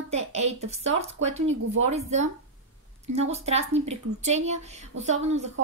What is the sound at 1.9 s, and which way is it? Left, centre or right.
Speech, right.